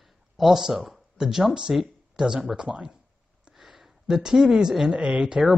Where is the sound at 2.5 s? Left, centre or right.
Right.